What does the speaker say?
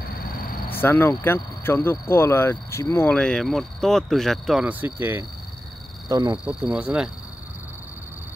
Sáng nó căng trong tôi qua là chỉ mua này mua tốt từ ra cho nó sẽ chế tao nó tốt từ nó sẽ này.